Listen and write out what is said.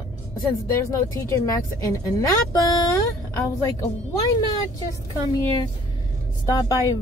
Since there's no TJ Maxx in Anapa, I was like, why not just come here, stop by